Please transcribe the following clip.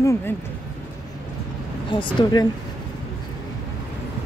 Են փաստորեն։